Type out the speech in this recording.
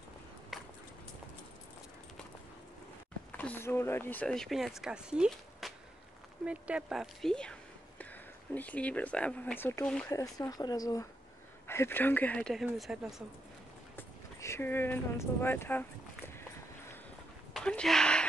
So Leute, also ich bin jetzt Gassi mit der Buffy. Und ich liebe es einfach, wenn es so dunkel ist noch oder so halb dunkel halt, der Himmel ist halt noch so schön und so weiter. Und ja,